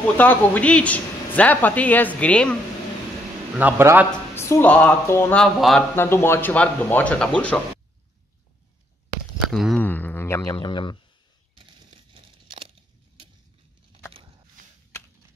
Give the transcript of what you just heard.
Tako hudič, zdaj pa te jaz grem nabrat solato na vrt, na domači vrt, domača ta boljša. Njam, njam, njam, njam.